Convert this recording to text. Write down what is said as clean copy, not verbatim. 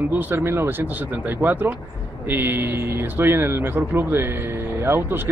Duster 1974 y estoy en el mejor club de autos que